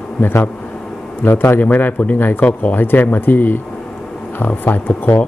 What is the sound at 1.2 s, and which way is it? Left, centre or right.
Speech, left.